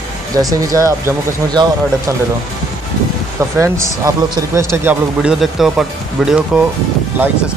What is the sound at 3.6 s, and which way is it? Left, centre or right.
Speech, centre.